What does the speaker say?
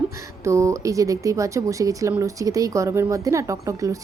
তো এই যে দেখতেই পাচ্ছ বসে গেছিলাম লস্যি খেতে। এই গরমের মধ্যে না টকটক লস্যি।